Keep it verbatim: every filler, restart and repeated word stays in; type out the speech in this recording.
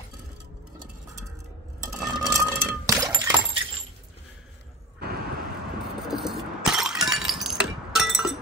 (no speech)